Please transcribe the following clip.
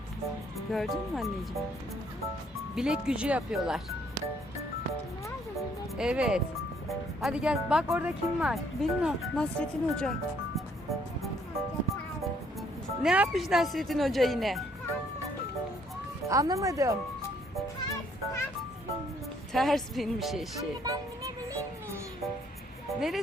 Gördün mü anneciğim? Bilek gücü yapıyorlar. Evet. Hadi gel. Bak orada kim var? Bilmem. Nasrettin Hoca. Ne yapmış Nasrettin Hoca yine? Anlamadım. Ters binmiş eşeği. Ben binebilir miyim? Neresi?